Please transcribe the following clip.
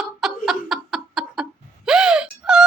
(no speech)